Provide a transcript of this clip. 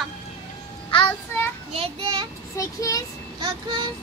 6, 7, 8, 9.